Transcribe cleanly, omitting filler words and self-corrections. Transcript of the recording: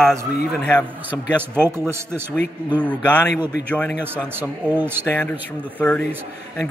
We even have some guest vocalists this week. Lou Rugani will be joining us on some old standards from the 30s. And